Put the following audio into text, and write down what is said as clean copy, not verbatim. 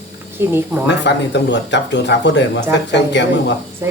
คลินิกหมอ ในฝันนี่ตำรวจจับโจรสามคนเดินมา จับ ใส่กุญแจมือบ่ ใส่